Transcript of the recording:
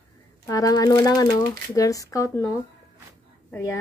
Parang ano lang ano, Girl Scout, no? Ayan.